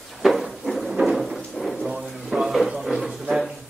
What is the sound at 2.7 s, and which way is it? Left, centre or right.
Music, centre.